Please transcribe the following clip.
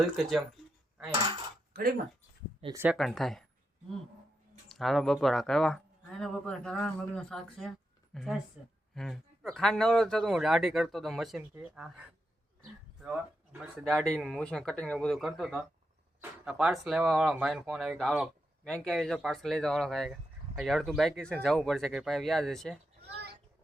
કે જેમ અહીંયા. ઘડીકમાં. એક સેકન્ડ થાય. હાલો, બપોરા કરવા. એના બપોરે કરવાનું મગનું શાક છે, છાશ છે. ખાંડ નવરો થતો, હું દાઢી કરતો હતો મશીનથી. આ મશીન દાઢી, મૂછ કટિંગ ને બધું કરતો હતો. તો પાર્સલ લેવા વાળા ભાઈનો ફોન આવ્યો કે હાલો, બેંકે આવી જાઓ, પાર્સલ લઈ જાઓ. હાલો ખાય, હજી અડધું બાકી છે ને, જવું પડશે કે ભાઈ વ્યાજ હશે.